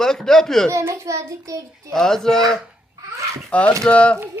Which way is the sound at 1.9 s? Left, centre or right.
Centre.